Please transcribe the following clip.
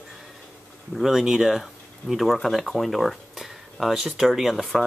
We really need to work on that coin door. It's just dirty on the front.